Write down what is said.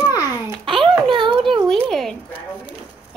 I don't know, they're weird.